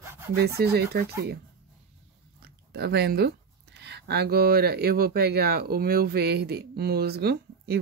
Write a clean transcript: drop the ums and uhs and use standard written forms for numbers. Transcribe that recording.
Desse jeito aqui, ó. Tá vendo? Agora, eu vou pegar o meu verde musgo e